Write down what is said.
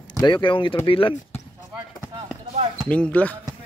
Dayo kay akong gitrabilan. Mingla.